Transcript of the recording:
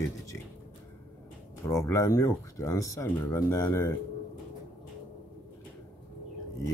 Edecek. Problem yok. Do you understand me? Ben de yani.